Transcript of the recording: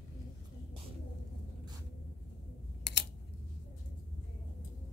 (no speech)